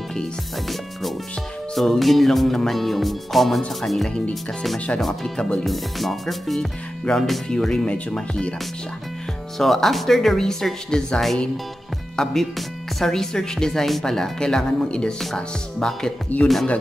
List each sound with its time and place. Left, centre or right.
1.8 s music: centre
4.1 s speech: centre
4.7 s speech: left
5.0 s speech: centre
5.7 s music: centre
7.1 s speech: centre
9.6 s speech: centre
16.3 s speech: left